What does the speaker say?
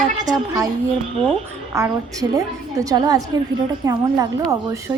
একটা ভাইয়ের বউ আর ওর ছেলে। তো চলো আজকের ভিডিওটা কেমন লাগলো অবশ্যই।